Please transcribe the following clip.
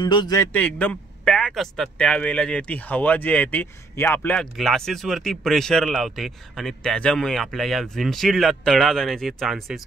Windows जे आहेत ते एकदम पॅक असतात, त्यावेळेला जी आहे ती हवा जी आहे ती या आपल्या ग्लासेसवरती प्रेशर लावते आणि त्याच्यामुळे आपल्या या विंडशील्डला तडा जाण्याचे चान्सेस.